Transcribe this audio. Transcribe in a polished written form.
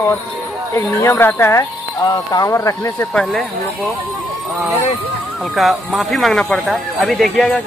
और एक नियम रहता है, कांवर रखने से पहले हम लोग को हल्का माफ़ी मांगना पड़ता है। अभी देखिएगा।